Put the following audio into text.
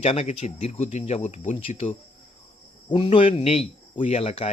জানা গেছে, দীর্ঘদিন যাবৎ বঞ্চিত, উন্নয়ন নেই ওই এলাকায়।